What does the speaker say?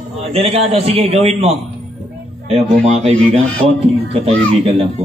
Oh, delikado, sige, gawin mo. Ayan po mga kaibigan, konting katahimikan lang po.